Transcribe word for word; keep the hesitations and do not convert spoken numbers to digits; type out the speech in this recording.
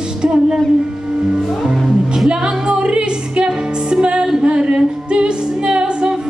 Ställare med klang och ryska smällare, du snö som.